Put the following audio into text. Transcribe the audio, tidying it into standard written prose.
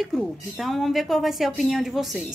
Cru. Então, vamos ver qual vai ser a opinião de vocês.